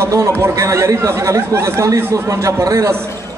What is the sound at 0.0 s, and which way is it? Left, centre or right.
Speech, right.